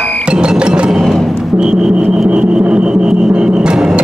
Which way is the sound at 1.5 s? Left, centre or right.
Right.